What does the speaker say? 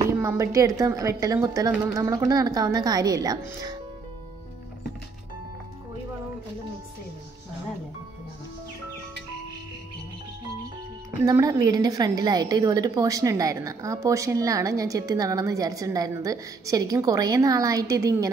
ഈ മമ്പട്ടി എടുത്ത് വെട്ടലും കുത്തലൊന്നും നമ്മളെ കൊണ്ട് നടക്കാവുന്ന കാര്യമല്ല. നമ്മുടെ വീടിന്റെ ഫ്രണ്ടിലായിട്ട് ഇതുപോലൊരു പോർഷൻ ഉണ്ടായിരുന്നു. ആ പോർഷനിലാണ് ഞാൻ ചെത്തി നടണമെന്ന് വിചാരിച്ചിട്ടുണ്ടായിരുന്നത്. ശരിക്കും കുറേ നാളായിട്ട് ഇതിങ്ങനെ